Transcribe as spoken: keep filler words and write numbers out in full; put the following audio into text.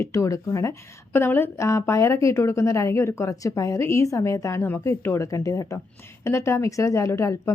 ഇട്ട് കൊടുക്കുകയാണ്. അപ്പോൾ നമ്മൾ പയറൊക്കെ ഇട്ട് കൊടുക്കുന്നവരാണെങ്കിൽ ഒരു കുറച്ച് പയർ ഈ സമയത്താണ് നമുക്ക് ഇട്ട് കൊടുക്കേണ്ടത് കേട്ടോ. എന്നിട്ട് ആ മിക്സിയുടെ ജാറിലോട്ട് അല്പം.